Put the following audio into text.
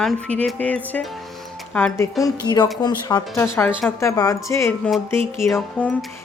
ফিরে পেয়েছে। আর দেখুন কীরকম 7টা 7:30 বাজছে, এর মধ্যেই কীরকম।